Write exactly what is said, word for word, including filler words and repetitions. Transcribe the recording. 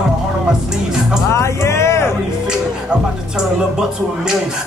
My heart on my sleeve. I'm Ah, yeah. I really feel it. I'm about to turn a little buck to a million.